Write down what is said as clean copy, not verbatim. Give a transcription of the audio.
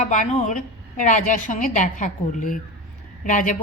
বানর রাজার সঙ্গে দেখা করলে। রাজা।